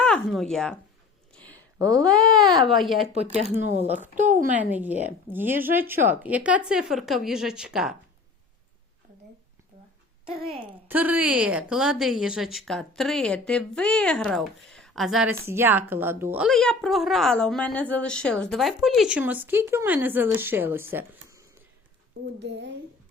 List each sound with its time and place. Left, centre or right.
0.0 s speech: centre
1.3 s a sound: centre
2.6 s speech: centre
3.4 s speech: right
4.5 s speech: centre
10.8 s speech: centre
22.4 s speech: right